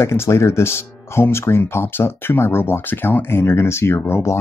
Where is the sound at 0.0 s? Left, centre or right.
Left.